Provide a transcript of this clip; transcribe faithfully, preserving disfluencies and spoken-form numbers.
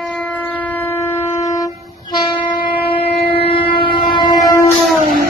(no speech)